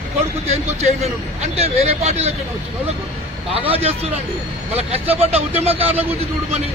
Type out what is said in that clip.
కొడుకు దేనికో చైర్మన్ ఉంటాడు. అంటే వేరే పార్టీలకి వచ్చిన వాళ్ళకు బాగా చేస్తున్నారండి. మళ్ళీ కష్టపడ్డ ఉద్యమకారుల గురించి చూడమని.